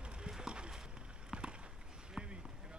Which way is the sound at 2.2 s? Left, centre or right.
Right.